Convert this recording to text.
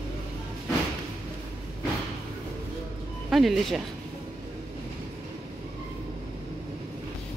Elle est légère.